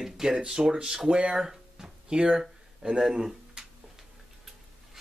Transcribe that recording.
Get it sort of square here, and then.